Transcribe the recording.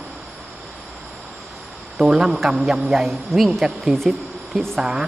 โตล่ำกำยำใหญ่วิ่งจากทีทิสา